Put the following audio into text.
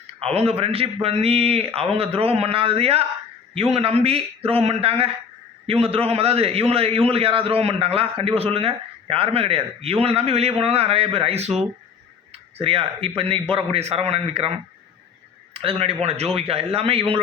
அவங்க ஃப்ரெண்ட்ஷிப் பண்ணி அவங்க துரோகம் பண்ணாததையா இவங்க நம்பி துரோகம் பண்ணிட்டாங்க. இவங்க துரோகம், அதாவது இவங்களுக்கு யாராவது துரோகம் பண்ணிட்டாங்களா? கண்டிப்பாக சொல்லுங்கள். யாருமே கிடையாது. இவங்களை நம்பி வெளியே போனவங்க தான் நிறைய பேர். ஐசு, சரியா? இப்போ இன்றைக்கி போகக்கூடிய சரவணன் விக்ரம், அதுக்கு முன்னாடி போன ஜோவிகா, எல்லாமே இவங்களோட.